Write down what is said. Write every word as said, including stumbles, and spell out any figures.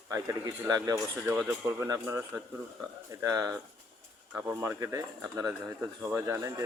পাইকারি কিছু লাগলে অবশ্যই যোগাযোগ করবেন আপনারা সৈয়দপুর এটা কাপড় মার্কেটে। আপনারা হয়তো সবাই জানেন যে।